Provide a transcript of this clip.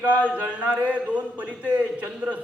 काळ जळणारे दोन पलिते चंद्र.